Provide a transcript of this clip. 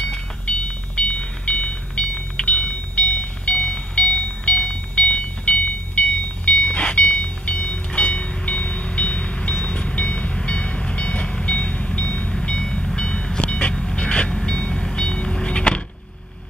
(no speech)